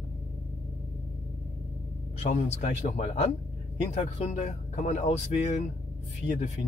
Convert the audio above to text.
Schauen wir uns gleich nochmal an. Hintergründe kann man auswählen, 4 definiert.